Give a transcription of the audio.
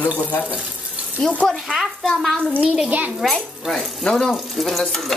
Look what happened. You put half the amount of meat again, right? Right. No, even less than that.